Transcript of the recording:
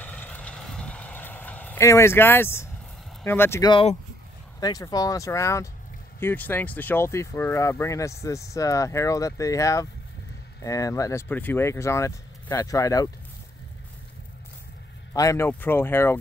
Anyways, guys, I'm gonna let you go. Thanks for following us around. Huge thanks to Schulte for bringing us this harrow that they have and letting us put a few acres on it, kind of try it out. I am no pro harrow